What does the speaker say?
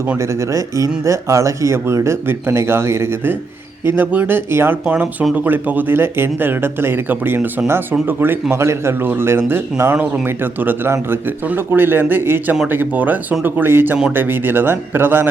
கொண்டிருக்கிற இந்த அழகிய வீடு விற்பனைக்காக இருக்குது. இந்த வீடு யாழ்ப்பாணம் சுண்டுக்குழி பகுதியில் எந்த இடத்துல இருக்குது அப்படின்னு சொன்னால் சுண்டுக்குழி மகளிர் கல்லூரியிலிருந்து 400 மீட்டர் தூரத்தில் இருக்குது. சுண்டுக்குழியிலேருந்து ஈச்சமோட்டைக்கு போகிற சுண்டுக்குழி ஈச்சமோட்டை வீதியில் தான் பிரதான